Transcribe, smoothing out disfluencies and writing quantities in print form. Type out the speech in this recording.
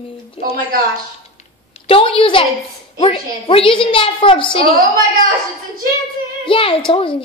Oh my gosh. Don't use that. We're using that for obsidian. Oh my gosh, it's enchanted. Yeah, it's always enchanted.